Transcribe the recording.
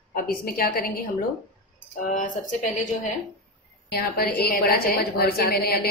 अब इसमें क्या करेंगे हम लोग, सबसे पहले जो है यहाँ पर एक बड़ा चम्मच भर के मैंने।